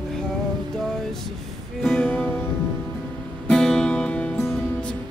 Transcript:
How does it feel?